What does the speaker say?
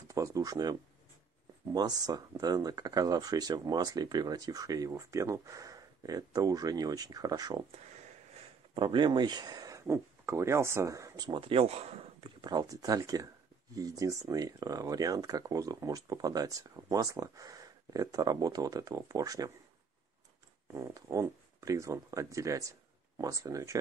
Воздушная масса, да, оказавшаяся в масле и превратившая его в пену, это уже не очень хорошо. Проблемой, ковырялся, посмотрел, перебрал детальки. Единственный вариант, как воздух может попадать в масло, это работа вот этого поршня. Вот. Он призван отделять масляную часть.